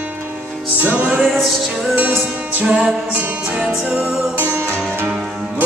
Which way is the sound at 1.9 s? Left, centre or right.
Right.